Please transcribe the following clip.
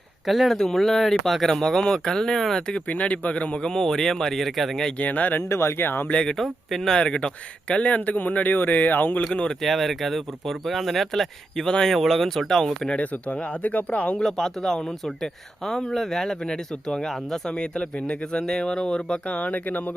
கல்யாணத்துக்கு முன்னாடி பார்க்குற முகமும் கல்யாணத்துக்கு பின்னாடி பார்க்குற முகமும் ஒரே மாதிரி இருக்காதுங்க. ஏன்னா ரெண்டு வாழ்க்கையும் ஆம்பளையாக இருக்கட்டும் பெண்ணாக இருக்கட்டும், கல்யாணத்துக்கு முன்னாடி ஒரு அவங்களுக்குன்னு ஒரு தேவை இருக்காது, ஒரு பொறுப்பு. அந்த நேரத்தில் இவ தான் என் உலகம்னு சொல்லிட்டு அவங்க பின்னாடியே சுற்றுவாங்க. அதுக்கப்புறம் அவங்கள பார்த்து தான் ஆகணும்னு சொல்லிட்டு ஆம்பளை வேலை பின்னாடி சுற்றுவாங்க. அந்த சமயத்தில் பெண்ணுக்கு சந்தேகம் வரும் ஒரு பக்கம், ஆணுக்கு நமக்கு.